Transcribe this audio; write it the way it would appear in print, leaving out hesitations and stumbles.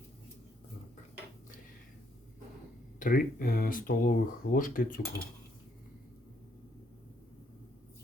Так. 3 столових ложки цукру.